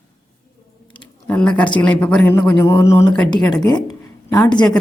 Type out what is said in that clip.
நல்லா கரைச்சிக்கலாம். இப்போ பாருங்கள், இன்னும் கொஞ்சம் ஒன்று ஒன்று கட்டி கிடக்கு. நாட்டு சக்கரை.